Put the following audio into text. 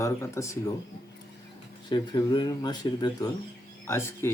কথা ছিল, সেই ফেব্রুয়ারি মাসের বেতন আজকে।